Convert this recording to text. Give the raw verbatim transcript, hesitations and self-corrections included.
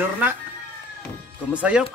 Na. Kung masayop.